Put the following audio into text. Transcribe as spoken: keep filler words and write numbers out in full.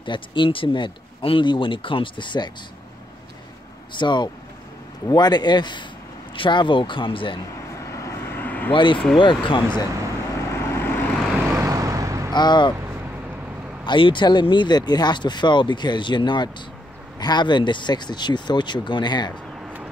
That's intimate only when it comes to sex. So what if travel comes in? What if work comes in? Uh, are you telling me that it has to fail because you're not having the sex that you thought you were gonna have?